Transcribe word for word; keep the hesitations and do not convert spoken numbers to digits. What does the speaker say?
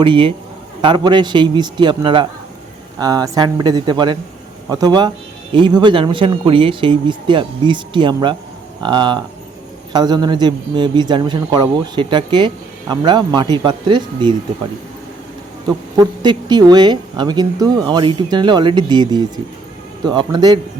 করিয়ে তারপরে সেই বীজটি আপনারা স্যান্ড বেডে দিতে পারেন, অথবা এইভাবে জার্মিনেশন করিয়ে সেই বীজটি বীজটি আমরা সাদা চন্দনের যে বীজ জার্মিনেশন করাবো সেটাকে আমরা মাটির পাত্রে দিয়ে দিতে পারি। তো প্রত্যেকটি ওয়ে আমি কিন্তু আমার ইউটিউব চ্যানেলে অলরেডি দিয়ে দিয়েছি। তো আপনাদের।